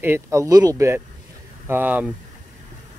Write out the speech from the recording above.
it a little bit.